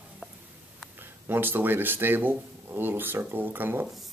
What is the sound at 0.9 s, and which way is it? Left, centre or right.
Speech, right.